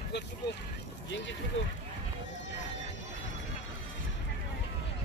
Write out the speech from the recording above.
그거 쓰고 비행기 쓰고.